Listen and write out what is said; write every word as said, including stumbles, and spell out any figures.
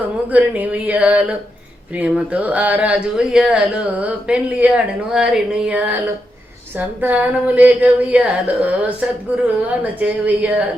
ముగ్గురిని ఉయ్యాలో, ప్రేమతో ఆ రాజు ఉయ్యాలో పెళ్లి ఆడను వారిని ఉయ్యాలో, సంతానము లేక ఉయ్యాలో సద్గురు అనచే ఉయ్యాలో.